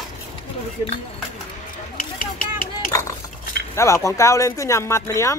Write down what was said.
Đã bảo quảng cáo lên cứ nhằm mặt mà ném.